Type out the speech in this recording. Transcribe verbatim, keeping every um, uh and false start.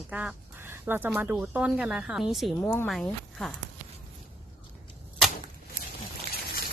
เก้า เราจะมาดูต้นกันนะคะ นี้สีม่วงไหมค่ะ